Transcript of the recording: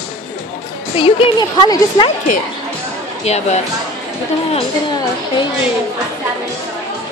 But you gave me a palette just like it. Yeah, but look at that, that's crazy.